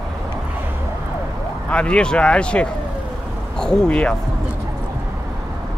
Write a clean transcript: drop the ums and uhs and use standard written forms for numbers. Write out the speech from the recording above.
Объезжальщик. Хуев.